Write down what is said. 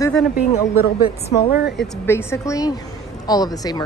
Other than it being a little bit smaller, it's basically all of the same.